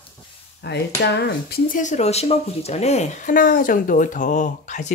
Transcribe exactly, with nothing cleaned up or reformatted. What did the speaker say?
아, 일단 핀셋으로 심어보기 전에 하나 정도 더 가지.